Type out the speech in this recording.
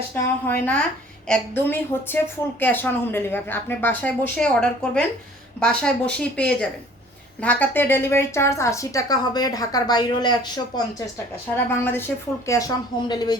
নেওয়া হয় না, একদমই হচ্ছে full cash on home delivery. আপনি বাসায় বসে অর্ডার করবেন, বাসায় বসেই পেয়ে যাবেন। ঢাকাতে ডেলিভারি চার্জ 80 টাকা হবে, ঢাকার বাইরে হলে 150 টাকা। সারা বাংলাদেশে full cash on home delivery.